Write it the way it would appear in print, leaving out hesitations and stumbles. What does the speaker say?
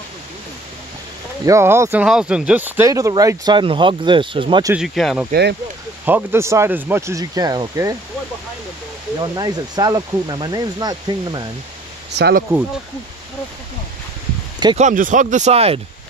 Yo, Halston, Halston, just stay to the right side and hug this as much as you can, okay? Hug the side as much as you can, okay? Yo, nice. It's Salakut, man. My name's not Ting the Man. Salakut. Okay, come, just hug the side.